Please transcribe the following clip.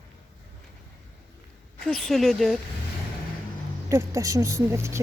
Kürsülüdür. Dörd daşın üstündə tikilib.